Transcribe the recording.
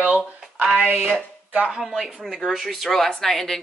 I got home late from the grocery store last night and didn't